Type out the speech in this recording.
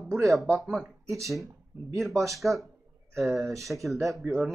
Buraya bakmak için bir başka şekilde bir örnek.